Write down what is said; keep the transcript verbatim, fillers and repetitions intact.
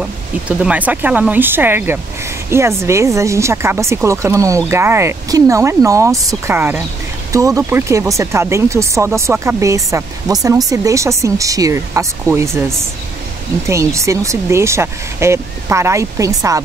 E tudo mais. Só que ela não enxerga. E às vezes a gente acaba se colocando num lugar que não é nosso, cara. Tudo porque você tá dentro só da sua cabeça. Você não se deixa sentir as coisas. Entende? Você não se deixa é, parar e pensar.